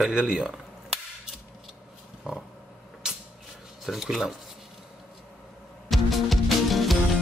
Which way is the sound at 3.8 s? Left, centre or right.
Centre.